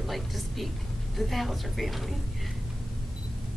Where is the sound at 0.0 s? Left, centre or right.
Centre.